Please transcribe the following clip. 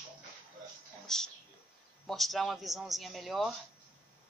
Vamos mostrar uma visãozinha melhor.